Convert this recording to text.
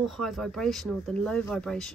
More high vibrational than low vibrational.